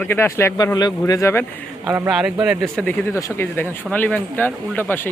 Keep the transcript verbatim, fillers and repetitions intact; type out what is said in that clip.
মার্কেটে আসলে একবার হলেও ঘুরে যাবেন। আর আমরা আরেকবার অ্যাড্রেসটা দেখিয়ে দিই দর্শক, এই যে দেখেন সোনালী ব্যাংকটার উল্টা পাশে।